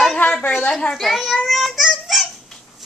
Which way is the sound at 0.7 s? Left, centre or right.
Centre.